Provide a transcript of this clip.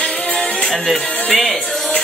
And this bitch.